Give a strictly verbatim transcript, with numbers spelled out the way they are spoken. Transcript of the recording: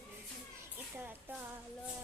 इथं आता आलो.